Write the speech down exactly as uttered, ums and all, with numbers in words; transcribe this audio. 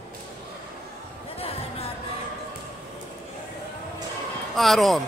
Áron!